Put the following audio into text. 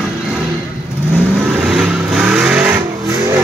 (no speech)